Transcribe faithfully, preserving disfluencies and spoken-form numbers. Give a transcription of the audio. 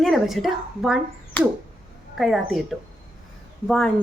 ഇങ്ങനെ വെച്ചിട്ട് one two കൈ താത്തിയിട്ടു. വൺ.